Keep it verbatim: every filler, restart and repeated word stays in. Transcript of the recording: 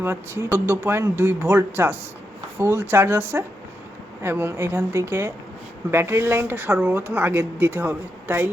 পাচ্ছি চোদ্দো পয়েন্ট দুই volt charge, full charge আছে। এবং এখান থেকে ব্যাটারির লাইনটা সর্বপ্রথম আগে দিতে হবে, তাই।